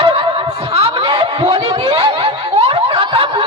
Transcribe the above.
সামনে বলি দিয়ে ওর কাটা।